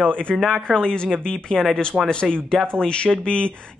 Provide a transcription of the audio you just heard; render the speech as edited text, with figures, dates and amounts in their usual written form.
If you're not currently using a VPN, I just want to say you definitely should be.